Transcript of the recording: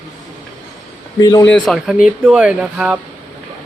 มีโรงเรียนสอนคณิตด้วยนะครับ